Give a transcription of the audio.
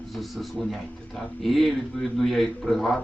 Заслоняйте, так? І відповідно я їх пригадую.